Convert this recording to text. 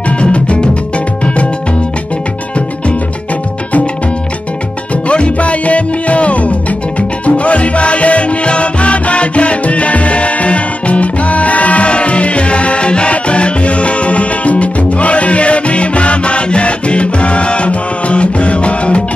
Orí báyé mi o. Orí báyé mi o, má má jẹ́ ǹjẹ́. Láàrin ẹlẹ́gbẹ́ mi o. Orí èmi má má jẹ́ kí n bá wọn gbẹ wá.